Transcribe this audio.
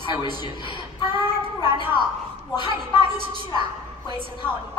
太危险了。啊，不然哈，我和你爸一起去啦。回程后你。